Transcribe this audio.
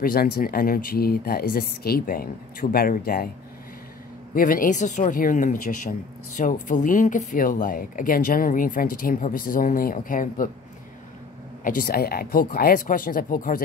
Presents an energy that is escaping to a better day. We have an Ace of Swords here in the Magician. So Feline could feel like, again, general reading for entertainment purposes only, okay? But I ask questions, I pull cards.